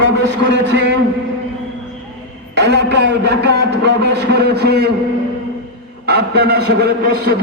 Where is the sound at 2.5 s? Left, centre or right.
Right.